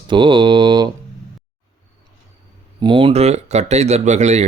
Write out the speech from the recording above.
3 கட்டை தர்பங்களை.